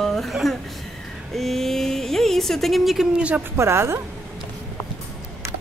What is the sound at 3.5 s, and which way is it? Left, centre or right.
Speech, right.